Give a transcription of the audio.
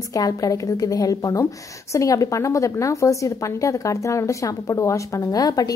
Scalp கிடைக்கிறதுக்கு இது help பண்ணும். ஸோ நீங்கள் அப்படி பண்ணும்போது எப்படின்னா ஃபர்ஸ்ட் இது பண்ணிட்டு அதுக்கு அடுத்த நாள் மட்டும் ஷாம்பு போட்டு வாஷ் பண்ணுங்கள். பட்